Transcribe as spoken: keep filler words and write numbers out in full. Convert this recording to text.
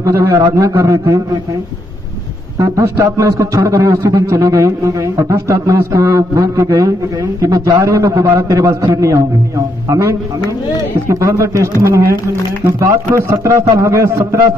जब ये आराधना कर रही थी तो दुष्ट आत्मा इसको छोड़कर उसी दिन चली गई और दुष्ट आत्मा इसको बोल के गई कि मैं जा रही हूँ, मैं दोबारा तेरे पास फिर नहीं आऊंगी। आमीन। इसकी बहुत बड़ी टेस्टिमनी है। इस बात को सत्रह साल हो गए, सत्रह।